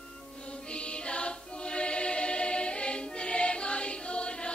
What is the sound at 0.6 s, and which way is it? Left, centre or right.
Music, left.